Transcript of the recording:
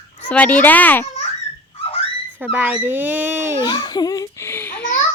สวัสดีได้ สบายดี.